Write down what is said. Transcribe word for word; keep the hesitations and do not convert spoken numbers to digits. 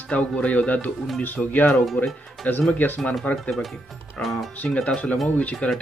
وګورئ او دا د انیس سو ګیاره وګورئ، د ځمکې اسمان فرق دی پکې. څنګه تاسو له ما وویل چې کله.